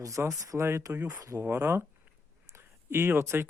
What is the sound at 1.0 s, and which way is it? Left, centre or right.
Speech, right.